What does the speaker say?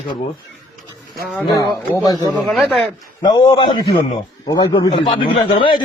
করবো। না, ও ভাই করবে। না, ও ভাই কি জন্য? ও ভাই করবে। পাবলিক ভাই করবে।